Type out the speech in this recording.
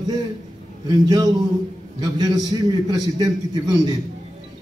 Dhe ringjallur nga vlerësimi i presidentit të vendit.